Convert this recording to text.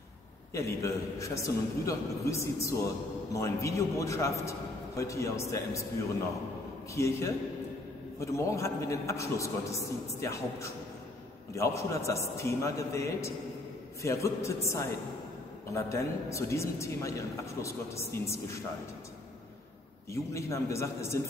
Ja, liebe Schwestern und Brüder, ich begrüße Sie zur neuen Videobotschaft, heute hier aus der Emsbürener Kirche. Heute Morgen hatten wir den Abschlussgottesdienst der Hauptschule. Und die Hauptschule hat das Thema gewählt, verrückte Zeiten, und hat dann zu diesem Thema ihren Abschlussgottesdienst gestaltet. Die Jugendlichen haben gesagt, es sind